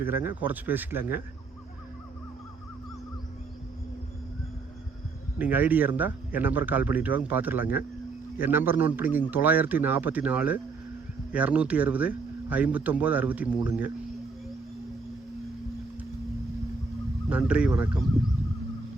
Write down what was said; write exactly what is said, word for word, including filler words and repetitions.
இருக்கிறாங்க, குறைச்சி பேசிக்கலாங்க. நீங்கள் ஐடியா இருந்தால் என் நம்பர் கால் பண்ணிவிட்டு வாங்க, பார்த்துடலாங்க. என் நம்பர் நோட் பண்ணிக்கிங்க, தொள்ளாயிரத்தி நாற்பத்தி நாலு இரநூத்தி அறுபது ஐம்பத்தொம்போது அறுபத்தி மூணுங்க. நன்றி, வணக்கம்.